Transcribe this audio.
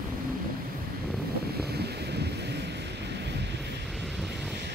(no speech)